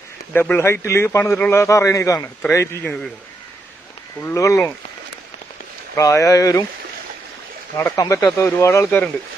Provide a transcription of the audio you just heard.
Double ഹൈറ്റിൽ പണിതിട്ടുള്ള തറയാണ് ഈ കാണുന്നത്. ഇത്ര ഹൈറ്റിരിക്കുന്നത് വീട് ഫുള്ള് വെള്ളമാണ്. പ്രായമായവരും നടക്കാൻ പറ്റാത്ത ഒരുപാട് ആൾക്കാരുണ്ട്.